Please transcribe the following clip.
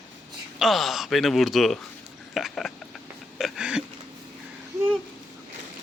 Ah, beni vurdu.